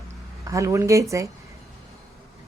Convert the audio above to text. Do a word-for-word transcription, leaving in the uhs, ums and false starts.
हलवून घ्यायचं आहे.